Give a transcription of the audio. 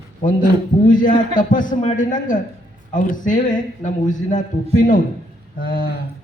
ಒಂದು ಪೂಜಾ ತಪಸ್ಸು ಮಾಡಿನಂಗೆ ಅವ್ರ ಸೇವೆ ನಮ್ಮ ಉಜಿನಾಥ್ ಉಪ್ಪಿನವರು.